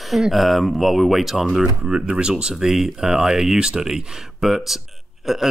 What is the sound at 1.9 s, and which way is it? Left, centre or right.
Speech, right.